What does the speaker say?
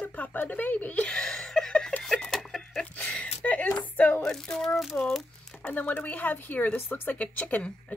The papa, the baby. That is so adorable. And then what do we have here? This looks like a chicken.